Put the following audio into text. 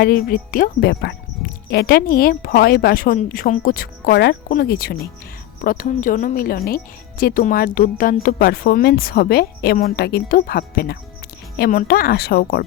শারীরবৃত্তীয় ব্যাপার। এটা নিয়ে ভয় বা সংকোচ করার কোনো কিছু নেই। প্রথম যৌনমিলনেই যে তোমার দুর্দান্ত পারফরমেন্স হবে এমনটা কিন্তু ভাববে না, এমনটা আশাও করবে।